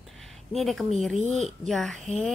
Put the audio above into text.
Ini ada kemiri, jahe,